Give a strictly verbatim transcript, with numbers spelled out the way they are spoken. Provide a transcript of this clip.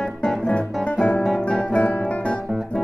(no speech)